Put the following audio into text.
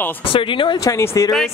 Sir, do you know where the Chinese theater is?